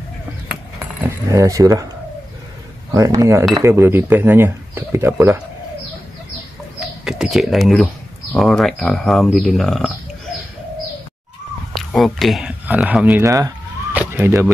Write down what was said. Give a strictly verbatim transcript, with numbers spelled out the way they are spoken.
Saya rasa lah. Alright, ni nak repair boleh repair sebenarnya, tapi tak apalah. Kita check line dulu. Alright, alhamdulillah. Okey, alhamdulillah. Saya dah.